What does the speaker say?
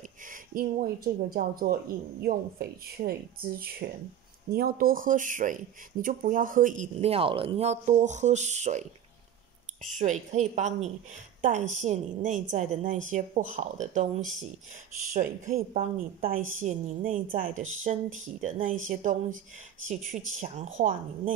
因为这个叫做饮用翡翠之泉。你要多喝水，你就不要喝饮料了，你要多喝水。水可以帮你代谢你内在的那些不好的东西，水可以帮你代谢你内在的身体的那些东西，去强化你内。